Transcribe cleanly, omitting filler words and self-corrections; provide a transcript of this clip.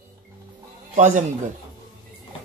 Twazyèm grenn.